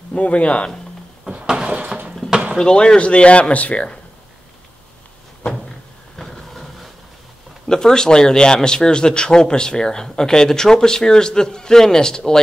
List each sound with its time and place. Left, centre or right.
0.1 s speech: left
1.3 s a sound: centre
2.6 s speech: left
6.1 s vehicle: centre
7.6 s speech: centre